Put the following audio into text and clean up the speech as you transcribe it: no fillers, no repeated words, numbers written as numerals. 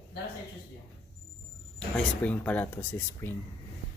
Ay, Spring pala to, si Spring.